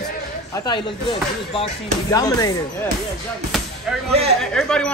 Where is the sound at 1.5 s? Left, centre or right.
Centre.